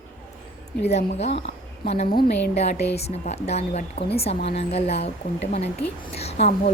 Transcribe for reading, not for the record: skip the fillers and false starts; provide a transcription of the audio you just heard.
ఈ విధముగా మనము మెయిన్ డాట్ వేసిన దాన్ని పట్టుకొని సమానంగా లాక్కుంటే మనకి ఆర్మ్ హోల్.